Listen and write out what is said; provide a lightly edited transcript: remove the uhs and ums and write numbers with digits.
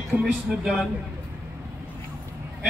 Commissioner Dunn.